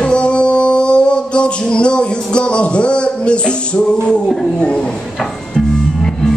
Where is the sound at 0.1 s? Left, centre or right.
Left.